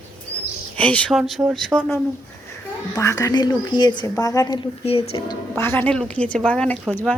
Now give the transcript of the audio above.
এই শোন শোন শোন অনু, বাগানে লুকিয়েছে, বাগানে লুকিয়েছে, বাগানে লুকিয়েছে, বাগানে খোঁজ।